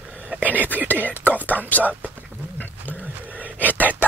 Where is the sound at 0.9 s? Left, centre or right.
Left.